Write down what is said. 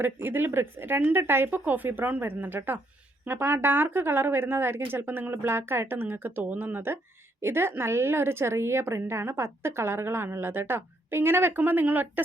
ഇതിൽ ബ്രിക്സ് രണ്ട് type coffee brown വരുന്നുണ്ട് കേട്ടോ. അപ്പോൾ ആ ഡാർക്ക് കളർ വരുന്നതായിരിക്കും ചിലപ്പോൾ നിങ്ങൾ ബ്ലാക്കായിട്ട് നിങ്ങൾക്ക് തോന്നുന്നത്. ഇത് നല്ലൊരു ചെറിയ പ്രിന്റാണ്. 10 കളറുകളാണുള്ളത് കേട്ടോ. അപ്പോൾ ഇങ്ങനെ വെക്കുമ്പോൾ നിങ്ങൾ ഒറ്റ